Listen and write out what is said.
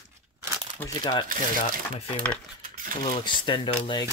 Wish it got paired up. My favorite, a little extendo leg.